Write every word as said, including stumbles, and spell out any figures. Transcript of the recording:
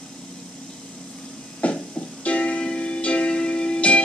(no speech)